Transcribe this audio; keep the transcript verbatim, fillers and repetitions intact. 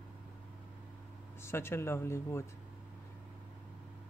Such a lovely wood.